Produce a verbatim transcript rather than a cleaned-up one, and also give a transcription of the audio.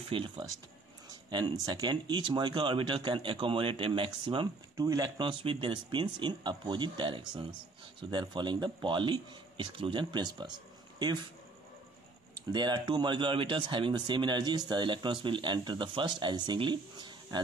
Filled first. And second, each molecular orbital can accommodate a maximum two electrons with their spins in opposite directions. So they are following the Pauli exclusion principles. If there are two molecular orbitals having the same energies, the electrons will enter the first as singly and